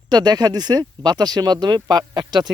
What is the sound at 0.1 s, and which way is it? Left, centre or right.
Speech, right.